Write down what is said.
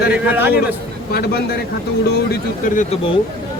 वेळ आली नसती. पाटबंधारे खातं उडवडीच उत्तर देतो भाऊ.